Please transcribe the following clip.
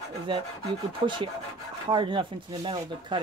is that you can push it hard enough into the metal to cut it.